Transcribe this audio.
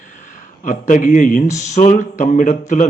அத்தகைய இன்சொல் தம்மிடத்துல.